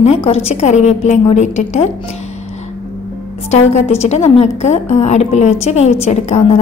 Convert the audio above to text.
പിന്നെ കുറച്ച് കറിവേപ്പിലയും കൂടി ഇട്ടിട്ട് സ്റ്റൗ കത്തിച്ചിട്ട് നമ്മൾക്ക് അടുപ്പിൽ വെച്ച് വേവിച്ചെടുക്കാവുന്നതാണ്.